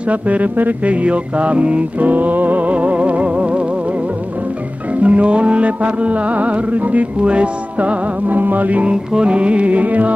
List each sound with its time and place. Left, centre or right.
0.1 s music: right
5.0 s music: right
8.3 s music: right
9.1 s music: right